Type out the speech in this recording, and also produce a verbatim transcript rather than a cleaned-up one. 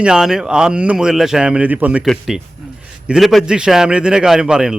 ഞാൻ അന്ന് മുതലുള്ള ക്ഷേമനിധി ഇപ്പം ഒന്ന് കെട്ടി. ഇതിലിപ്പോൾ ഇജ്ജ് ക്ഷേമനിധിന്റെ കാര്യം പറയണല്ലോ.